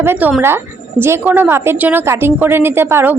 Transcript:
তবে তোমরা যে কোনো মাপের জন্য কাটিং করে নিতে পারো।